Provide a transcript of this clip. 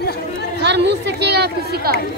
Sir मुंह से किएगा किसी का।